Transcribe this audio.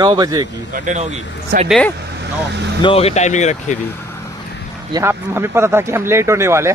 9 बजे की, 9:30 की, 9:30 की टाइमिंग रखी थी। यहाँ हमें पता था कि हम लेट होने वाले।